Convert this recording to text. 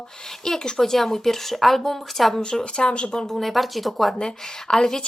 I jak już powiedziałam, mój pierwszy album, chciałam, żeby on był najbardziej dokładny, ale wiecie,